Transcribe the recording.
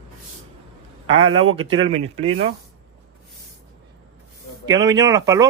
Ah, el agua que tira el mini split, ¿no? Ya no vinieron las palomas.